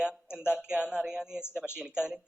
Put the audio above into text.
എന്തൊക്കെയാന്ന് അറിയാന്ന് വിചാരിച്ചിട്ട്. പക്ഷെ എനിക്കതിന്.